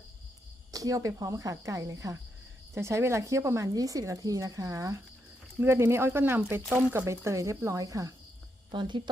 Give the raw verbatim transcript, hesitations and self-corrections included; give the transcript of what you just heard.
เคี่ยวไปพร้อมขาไก่เลยค่ะ จะใช้เวลาเคี่ยวประมาณ ยี่สิบ นาทีนะคะ เลือดนี้แม่อ้อยก็นำไปต้มกับใบเตยเรียบร้อยค่ะ ตอนที่